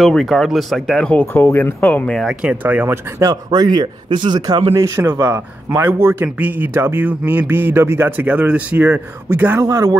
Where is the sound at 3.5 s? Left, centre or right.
Right.